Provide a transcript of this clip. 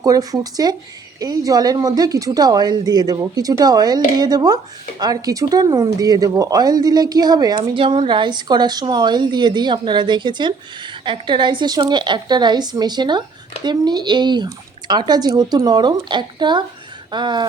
করে ফুটছে। এই জলের মধ্যে কিছুটা অয়েল দিয়ে দেবো, কিছুটা অয়েল দিয়ে দেবো আর কিছুটা নুন দিয়ে দেবো। অয়েল দিলে কি হবে, আমি যেমন রাইস করার সময় অয়েল দিয়ে দিই, আপনারা দেখেছেন একটা রাইসের সঙ্গে একটা রাইস মেশে না, তেমনি এই আটা যেহেতু নরম, একটা।